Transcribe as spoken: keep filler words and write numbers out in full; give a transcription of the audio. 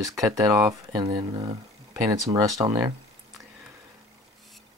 Just cut that off and then uh, painted some rust on there.